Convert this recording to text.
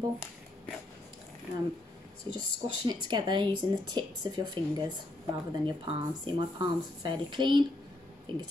So you're just squashing it together using the tips of your fingers rather than your palms. See, my palms are fairly clean. Fingertips.